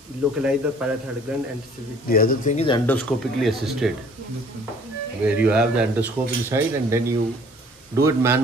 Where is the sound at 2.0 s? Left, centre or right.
Left.